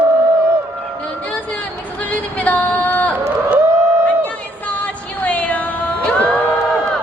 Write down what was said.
네, 안녕하세요. 엔믹스 설윤입니다. 안녕 엔서 지효예요.